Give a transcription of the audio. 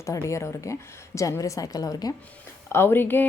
Third year ಅವ್ರಿಗೆ, January cycle ಅವ್ರಿಗೆ. ಅವರಿಗೆ.